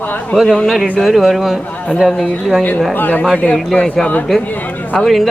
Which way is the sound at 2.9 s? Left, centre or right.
Left.